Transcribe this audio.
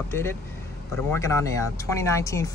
Updated, but I'm working on a 2019.